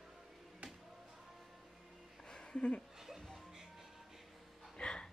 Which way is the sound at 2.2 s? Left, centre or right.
Left.